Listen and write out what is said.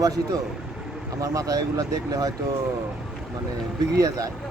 প্রবাসী তো আমার মাথায় এগুলা দেখলে হয়তো মানে বিগড়িয়ে যায়।